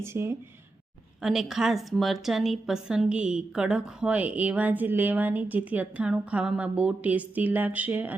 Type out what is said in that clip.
છે. અને ખાસ મરચાંની પસંદગી કડક હોય એવા જ લેવાની, જેથી અથાણું ખાવામાં બહુ ટેસ્ટી લાગશે.